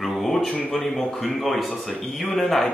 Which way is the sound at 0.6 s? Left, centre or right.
Left.